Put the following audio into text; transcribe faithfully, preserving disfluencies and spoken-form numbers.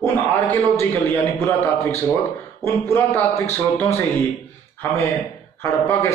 उन आर्कियोलॉजिकल यानी पुरातात्विक स्रोत, उन पुरातात्विक स्रोतों से ही हमें हड़प्पा के।